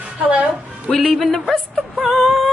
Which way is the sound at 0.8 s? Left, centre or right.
Centre.